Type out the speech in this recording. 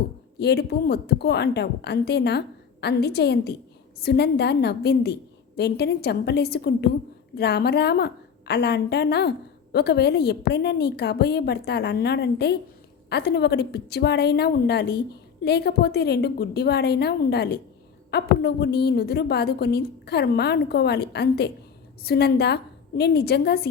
ఏడుపు మొత్తుకో అంటావు అంతేనా అంది జయంతి. సునంద నవ్వింది. వెంటనే చంపలేసుకుంటూ రామరామ అలా అంటానా? ఒకవేళ ఎప్పుడైనా నీ కాబోయే భర్త అలా అన్నాడంటే అతను ఒకటి పిచ్చివాడైనా ఉండాలి, లేకపోతే రెండు గుడ్డివాడైనా ఉండాలి. అప్పుడు నువ్వు నీ నుదురు బాదుకొని కర్మ అనుకోవాలి అంతే. సునంద, నేను నిజంగా.